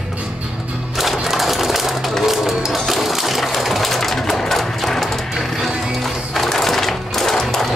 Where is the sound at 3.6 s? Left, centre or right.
Centre.